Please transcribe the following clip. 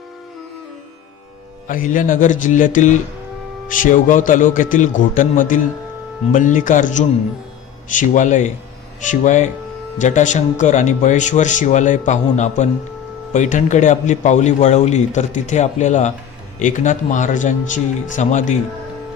अहिल्यानगर जिल्ह्यातील शेवगाव तालुक्यातील घोटणमधील मल्लिकार्जुन शिवालय शिवाय जटाशंकर आणि बळेश्वर शिवालय पाहून आपण पैठणकडे आपली पावली वळवली तर तिथे आपल्याला एकनाथ महाराजांची समाधी.